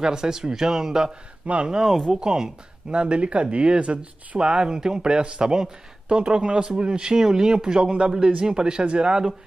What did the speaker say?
O cara sai sujando, não dá. Mano, não, eu vou como? Na delicadeza, suave, não tem um pressa, tá bom? Então troco um negócio bonitinho, limpo, jogo um WDzinho pra deixar zerado.